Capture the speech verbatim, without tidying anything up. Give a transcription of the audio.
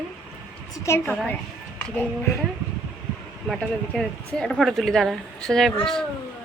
Chicken pakora. Chicken pakora, mutton এদিকে হচ্ছে। একটা ফটো তুলি, দাঁড়া, সোজাই বস।